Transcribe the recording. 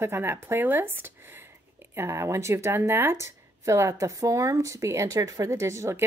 Click on that playlist. Once you've done that, fill out the form to be entered for the digital gift.